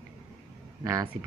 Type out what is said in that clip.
นะ